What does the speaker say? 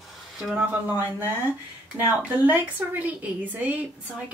Do another line there. Now the legs are really easy, so I